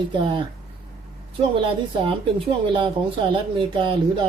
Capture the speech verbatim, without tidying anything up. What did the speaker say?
ริกา ช่วงเวลาที่ สาม เป็นช่วงเวลาของสหรัฐอเมริกาหรือดาว